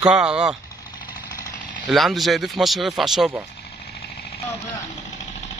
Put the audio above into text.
كارة اللي عنده زي دي في مصر يرفع صبع.